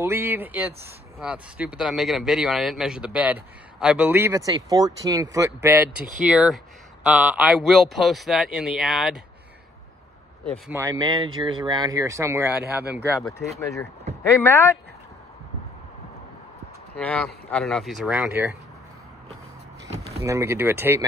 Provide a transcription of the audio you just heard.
Believe it's stupid that I'm making a video and I didn't measure the bed. I believe it's a 14-foot bed to here. I will post that in the ad. If my manager is around here somewhere, I'd have him grab a tape measure. Hey, Matt! Yeah, I don't know if he's around here. And then we could do a tape measure.